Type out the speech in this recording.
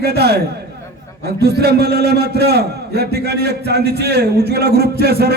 आहे आणि दुसऱ्या मल्लाला मात्र या ठिकाणी एक चांदीचे उज्ज्वला ग्रुपचे सर्व.